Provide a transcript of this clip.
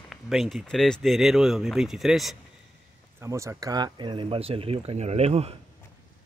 23 de enero de 2023. Estamos acá en el embalse del río Cañaveralejo.